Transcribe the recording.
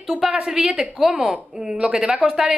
Tú pagas el billete como lo que te va a costar.